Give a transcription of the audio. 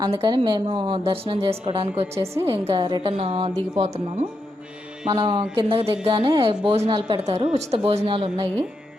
అందుకని మేము దర్శనం చేసుకోవడానికి వచ్చేసి ఇంకా రిటర్న్ దిగిపోతున్నాము. మనం కిందకి దిగ్గానే భోజనాలు పెడతారు, ఉచిత భోజనాలు ఉన్నాయి.